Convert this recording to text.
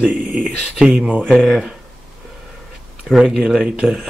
The steam or air regulator.